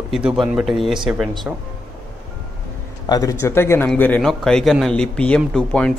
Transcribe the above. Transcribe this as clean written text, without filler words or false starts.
ಇದು ಬಂದ್ಬಿಟ್ಟು AC vents. ಅದ್ರ ಜೊತೆಗೆ ನಮಗೆ ರೆನೋ ಕೈಗರ್ನಲ್ಲಿ PM 2.